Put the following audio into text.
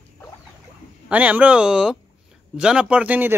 अनि हाम्रो जनप्रतिनिधि।